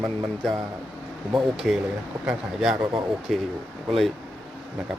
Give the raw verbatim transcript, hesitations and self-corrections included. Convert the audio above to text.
มันมันจะผมว่าโอเคเลยนะค่อนข้างหายากแล้วก็โอเคอยู่ผมก็เลย นะครับ